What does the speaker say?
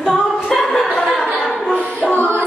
Not.